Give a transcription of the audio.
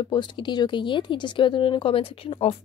Post की थी जो कि ये थी, जिसके बाद उन्होंने comment section of.